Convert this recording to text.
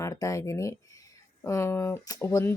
ಮಾಡ್ತಾಯಿದ್ದೀನಿ. ಒಂದು.